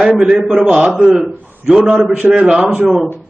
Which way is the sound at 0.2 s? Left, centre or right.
Centre.